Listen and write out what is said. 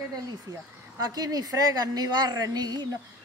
Qué delicia. Aquí ni fregan, ni barren, ni... No.